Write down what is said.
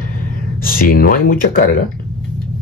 Si no hay mucha carga,